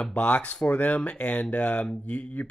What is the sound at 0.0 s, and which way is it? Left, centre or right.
Speech, left.